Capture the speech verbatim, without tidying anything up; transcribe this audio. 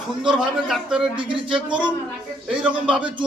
সুন্দরভাবে ডাক্তারের degree check করুন, এইরকমভাবে।